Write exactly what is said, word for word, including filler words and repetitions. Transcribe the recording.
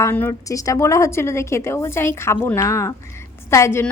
খাওয়ানোর চেষ্টা বলা হচ্ছিলো যে খেতে, ও বলছে আমি খাবো না, তাই জন্য।